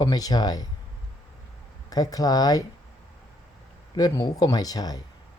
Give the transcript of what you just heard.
ก็ไม่ใช่ คล้ายๆ เลือดหมูก็ไม่ใช่